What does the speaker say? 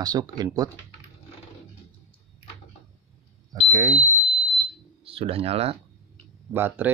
Masuk input. Oke, sudah nyala. Baterai.